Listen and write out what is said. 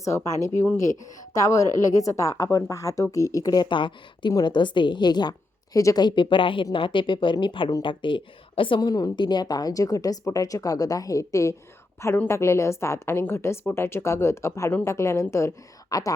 पाणी पिऊन घे. त्यावर लगेच आता आपण पाहतो की इकडे आता ती म्हणत असते, हे घ्या, हे जे काही पेपर आहेत ना ते पेपर मी फाडून टाकते. असं म्हणून तिने आता जे घटस्फोटाचे कागद आहे ते फाडून टाकलेले असतात आणि घटस्फोटाचे कागद फाडून टाकल्यानंतर आता.